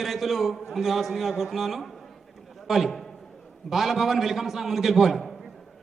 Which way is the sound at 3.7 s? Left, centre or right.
Centre.